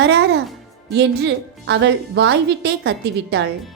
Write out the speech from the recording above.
வராதா என்று அவள் வாய்விட்டே கத்திவிட்டாள்.